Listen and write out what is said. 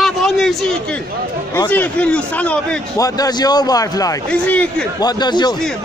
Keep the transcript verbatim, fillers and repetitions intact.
Only Ezekiel. Ezekiel, you son of a bitch. What does your wife like? Ezekiel. What does your Muslim.